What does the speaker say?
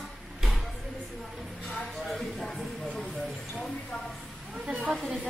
Сейчас.